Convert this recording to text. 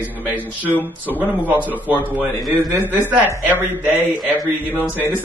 Amazing shoe. So we're gonna move on to the fourth one, and this that every day, every, you know what I'm saying? This